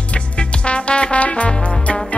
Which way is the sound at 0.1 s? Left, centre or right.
Left.